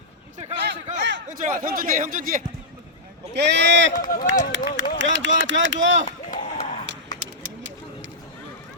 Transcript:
형준 가, 형준 뒤에, 형준 뒤에. 오케이. 재환 좋아, 재환 좋아.